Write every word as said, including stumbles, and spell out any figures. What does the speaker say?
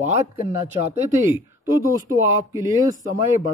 बात करना चाहते थे, तो दोस्तों आपके लिए समय बड़ा।